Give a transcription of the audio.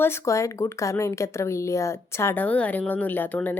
Was quite good. കാരണം എനിക്ക് അത്ര വലിയ ചടവ് കാര്യങ്ങളൊന്നും ഇല്ലാത്തതുകൊണ്ട് തന്നെ.